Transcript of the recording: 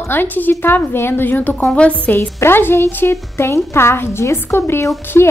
Antes de estar vendo junto com vocês, pra gente tentar descobrir o que